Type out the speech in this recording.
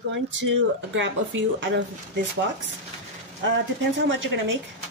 I'm going to grab a few out of this box. Depends how much you're gonna make.